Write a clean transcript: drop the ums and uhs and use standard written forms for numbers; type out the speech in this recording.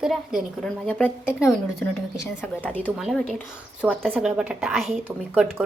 करा, जेणेकरून माझ्या प्रत्येक नवीन व्हिडिओचं नोटिफिकेशन सगळ्यात आधी तुम्हाला भेटेल. सो आता सगळा बटाटा आहे तो मी कट करून.